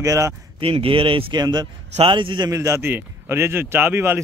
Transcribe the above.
वगैरह, 3 गियर है इसके अंदर, सारी चीज़ें मिल जाती है। और ये जो चाबी वाली।